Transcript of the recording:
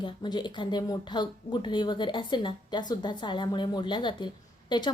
म्हणजे एखाद्या मोठा गुठळी वगैरे असेल ना, त्यासुद्धा चाळल्यामुळे मोडल्या जातील. त्याच्या.